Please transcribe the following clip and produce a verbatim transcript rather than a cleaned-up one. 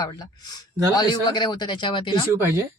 आवडला. ऑलिव्ह झालं? वगैरे होतं त्याच्यावरती ना. टिश्यू पाहिजे.